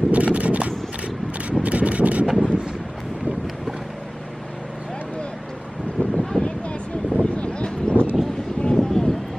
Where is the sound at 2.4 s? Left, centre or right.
Right.